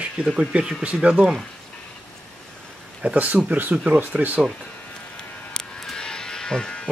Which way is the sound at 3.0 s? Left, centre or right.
Right.